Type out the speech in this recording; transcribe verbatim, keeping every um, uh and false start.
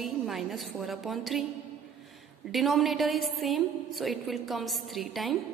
Minus four upon three. Denominator is same, so it will comes three time.